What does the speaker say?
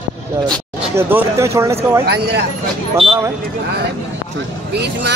चलो दो कितने में छोड़ने इसको भाई? 15 में। ठीक। 20 में।